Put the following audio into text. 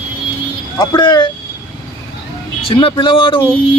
అప్పుడే చిన్న పిల్లవాడు.